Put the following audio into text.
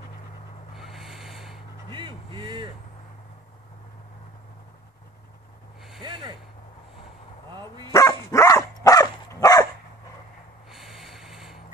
You here. Henry. Are we?